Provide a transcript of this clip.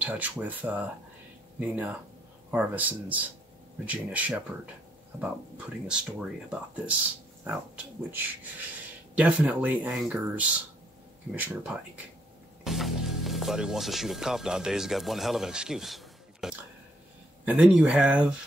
Touch with Nina Arvison's Regina Shepard about putting a story about this out, which definitely angers Commissioner Pike. Anybody who wants to shoot a cop nowadays has got one hell of an excuse. And then you have